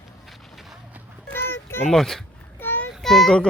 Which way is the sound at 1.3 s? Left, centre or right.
Left.